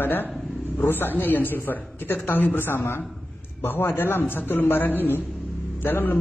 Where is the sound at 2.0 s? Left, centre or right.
Left.